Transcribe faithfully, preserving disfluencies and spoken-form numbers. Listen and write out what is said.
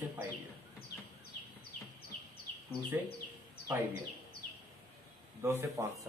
से five year, to से five year, दो से पांच साल।